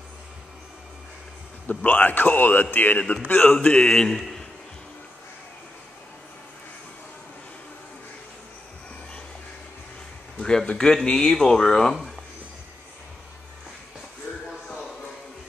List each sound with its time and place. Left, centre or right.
1.7 s a man's voice: left
3.0 s speech: left
3.3 s a man's voice: left
3.5 s speech: centre
10.4 s speech: centre